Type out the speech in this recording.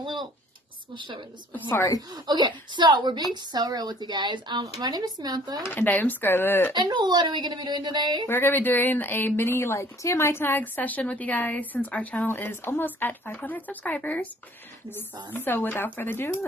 A little swished over this way. Sorry. Okay, so we're being so real with you guys. My name is Samantha. And I am Scarlett. And what are we going to be doing today? We're going to be doing a mini, like, TMI tag session with you guys since our channel is almost at 500 subscribers. It'll be fun. So without further ado,